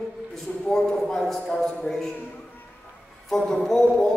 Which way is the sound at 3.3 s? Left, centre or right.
Centre.